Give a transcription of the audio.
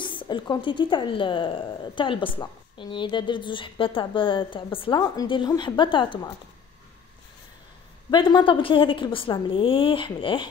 ال quantité تاع البصله، يعني إذا درت زوج حبات تاع بصله ندير لهم حبه تاع طماطم. بعد ما طابت لي هذيك البصله مليح مليح.